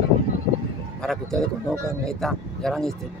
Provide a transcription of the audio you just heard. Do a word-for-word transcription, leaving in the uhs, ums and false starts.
Para que ustedes conozcan esta gran estructura.